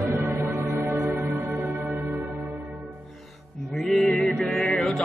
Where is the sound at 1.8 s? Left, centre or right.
Right.